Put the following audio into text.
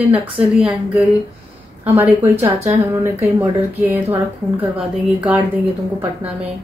नक्सली angle, हमारे कोई चाचा है उन्होंने कहीं मर्डर किए हैं, तुम्हारा खून करवा देंगे, गाड़ देंगे तुमको पटना में।